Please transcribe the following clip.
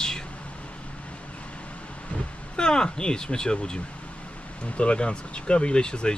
Ta, idź, my cię obudzimy. No to elegancko. Ciekawe, ile się zejdzie.